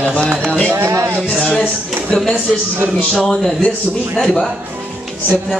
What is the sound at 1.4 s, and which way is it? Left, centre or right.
Speech, left.